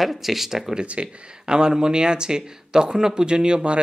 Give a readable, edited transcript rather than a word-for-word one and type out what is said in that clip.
চেষ্টা করেছে। আমার মনে আছে তখনও পূজনীয় মহারাজ।